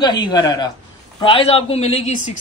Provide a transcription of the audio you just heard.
का ही गरारा। प्राइस आपको मिलेगी।